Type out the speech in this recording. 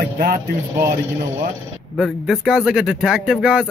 Like that dude's body, you know what? This guy's like a detective, guys.